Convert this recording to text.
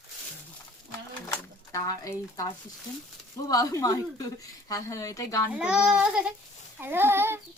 তার এই তার সিস্টেম। ও বাবা, মাইক। হ্যাঁ হ্যাঁ, এটাই গান। হ্যালো।